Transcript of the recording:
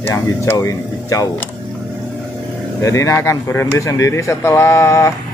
Yang hijau ini, hijau. Jadi ini akan berhenti sendiri setelah.